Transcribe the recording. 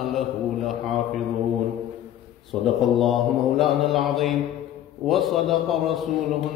له لحافظون. صدق الله مولانا العظيم وصدق رسوله.